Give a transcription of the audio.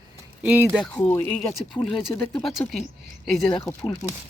এই দেখো, এই গাছে ফুল হয়েছে, দেখতে পাচ্ছ কি? এই যে দেখো ফুল ফুল।